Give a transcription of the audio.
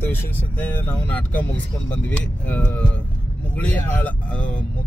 ವಿಶೇಷತೆ, ನಾವು ನಾಟಕ ಮುಗಿಸ್ಕೊಂಡು ಬಂದ್ವಿ. ಮುಗುಳಿ ಹಾಳ.